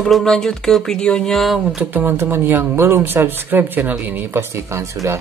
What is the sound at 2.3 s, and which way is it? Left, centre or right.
Speech, right.